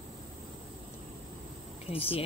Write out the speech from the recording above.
Can you see